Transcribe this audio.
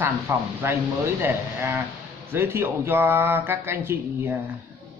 Sản phẩm giày mới để giới thiệu cho các anh chị.